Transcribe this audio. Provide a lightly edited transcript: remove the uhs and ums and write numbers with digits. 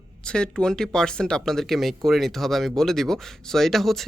হচ্ছে 20% আপনাদেরকে মেক করে নিতে হবে, আমি বলে দিব। সো এটা হচ্ছে।